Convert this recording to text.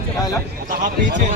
आता हा पिच आहे.